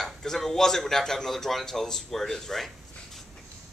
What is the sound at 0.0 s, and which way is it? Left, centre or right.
Speech, centre.